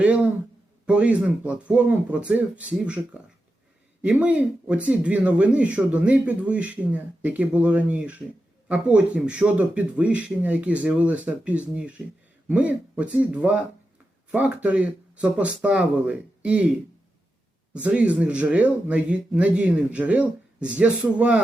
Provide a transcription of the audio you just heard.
Джерелам, по різним платформам про це всі вже кажуть. І ми оці дві новини щодо непідвищення, яке було раніше, а потім щодо підвищення, яке з'явилося пізніше, ми оці два фактори сопоставили і з різних джерел, надійних джерел, з'ясували.